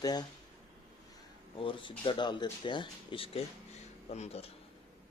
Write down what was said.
हैं और सीधा डाल देते हैं इसके अंदर।